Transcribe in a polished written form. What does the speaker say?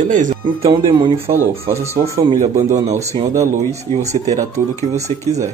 Beleza. Então o demônio falou: faça sua família abandonar o Senhor da Luz e você terá tudo o que você quiser.